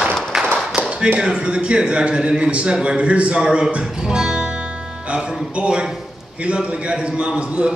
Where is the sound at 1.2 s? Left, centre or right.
Right.